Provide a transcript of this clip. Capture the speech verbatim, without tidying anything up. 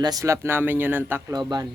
Last lap namin yun ng Tacloban.